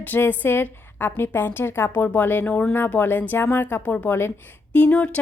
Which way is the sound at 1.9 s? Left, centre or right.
Left.